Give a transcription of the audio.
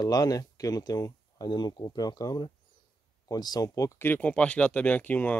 Lá, né? Porque eu não tenho, ainda não comprei uma câmera. Condição pouca. Queria compartilhar também aqui uma.